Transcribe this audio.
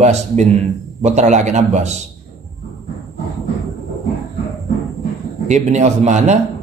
Abbas bin pottra lakèna Abbas. Ibni Utsmana.